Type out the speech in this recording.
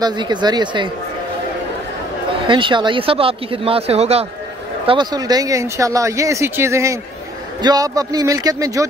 के ज़रिए से इंशाअल्लाह ये सब आपकी खिदमत से होगा, तवस्सुल देंगे इंशाअल्लाह। ये ऐसी चीज़ें हैं जो आप अपनी मिल्कियत में जो।